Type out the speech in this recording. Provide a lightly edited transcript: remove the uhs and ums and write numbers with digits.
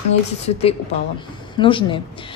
Мне эти цветы упало. Нужны.